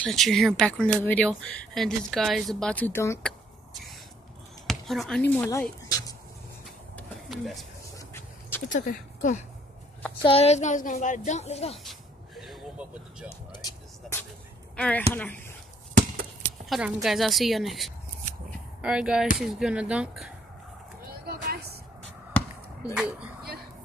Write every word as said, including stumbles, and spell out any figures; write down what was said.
Let you here back from the video, and this guy is about to dunk. Hold on, I need more light. It's okay. Go. So this guy's gonna about to dunk. Let's go. Warm up with the jump, all right? This is not the real video. All right, hold on. Hold on, guys. I'll see you next. All right, guys, he's gonna dunk. Let's go, guys. Let's do it. Yeah.